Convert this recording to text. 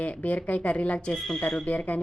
బీరకాయ కర్రీలాగా చేసుకుంటారు. బీరకాయని.